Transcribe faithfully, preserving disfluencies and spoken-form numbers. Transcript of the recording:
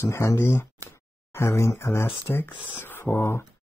In handy having elastics for